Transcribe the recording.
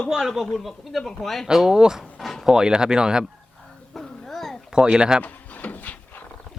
พ่อเราบ่พูดบอกมิแต่บักหอย โอ้ พ่ออีกแล้วครับพี่น้องครับ พ่ออีกแล้วครับ